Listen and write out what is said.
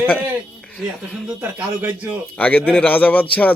এত সুন্দর তার কারুকার্য। আগের দিনে রাজা বাদশাহ।